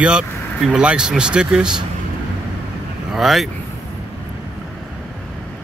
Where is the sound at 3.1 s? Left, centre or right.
Centre.